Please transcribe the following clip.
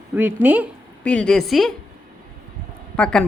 వీటిని పీల్ చేసి పక్కన.